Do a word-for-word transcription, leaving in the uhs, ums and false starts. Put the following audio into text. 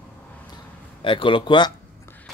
Eccolo qua.